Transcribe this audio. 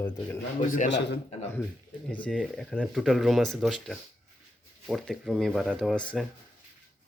এই যে এখানে টোটাল রুম আছে 10টা, প্রত্যেক রুমে ভাড়া দেওয়া আছে।